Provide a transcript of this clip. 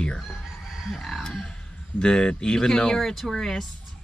Here. Yeah. That even though you're a tourist.